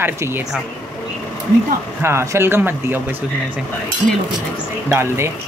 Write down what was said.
चाहिए था। मीठा? हाँ, शलगम मत दिया बस उसमें से। ले लो फिर। डाल दे।